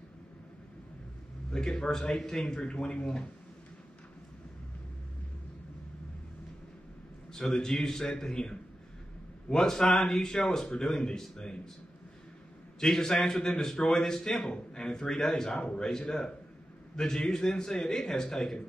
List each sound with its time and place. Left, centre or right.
1.5 s a man's voice: centre
2.6 s speech: centre
7.3 s a man's voice: centre
12.8 s a man's voice: centre